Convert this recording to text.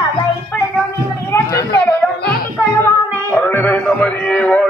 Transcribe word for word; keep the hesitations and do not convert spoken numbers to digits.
இப்பொழுதும் எங்கள் இறப்பின் வேளையிலும் வேண்டிக் கொள்ளும். ஆமென். அருள் நிறைந்த மரியே.